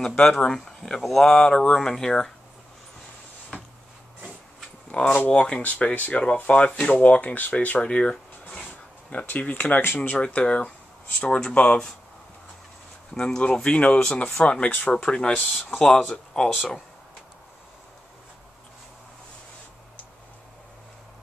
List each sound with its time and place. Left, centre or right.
0.0 s speech: centre
1.3 s speech: centre
4.9 s speech: left
9.1 s speech: left
13.7 s speech: left
15.0 s speech: centre
15.7 s speech: centre